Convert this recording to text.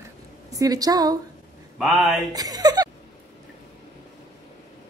Dire ciao. Bye.